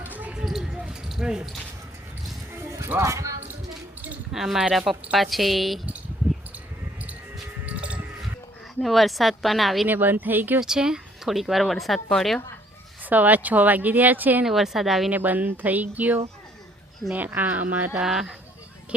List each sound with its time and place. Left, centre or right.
0.0 s basketball bounce: right
0.3 s basketball bounce: centre
2.5 s a sound: right
3.0 s speech: right
4.3 s speech: centre
7.6 s music: centre
8.8 s speech: centre
9.8 s speech: right
10.6 s speech: centre
13.1 s speech: right
14.4 s speech: centre
15.1 s speech: right
18.0 s speech: centre